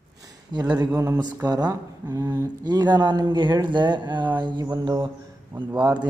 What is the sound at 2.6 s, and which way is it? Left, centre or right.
Speech, right.